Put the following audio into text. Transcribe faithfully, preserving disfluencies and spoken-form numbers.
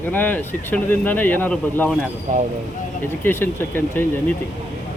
ಯಾಕಂದರೆ ಶಿಕ್ಷಣದಿಂದನೇ ಏನಾದ್ರು ಬದಲಾವಣೆ ಆಗುತ್ತೆ. ಹೌದೌದು. Education can change anything.